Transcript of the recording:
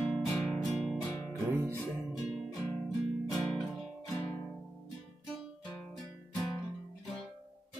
Kan i sèm.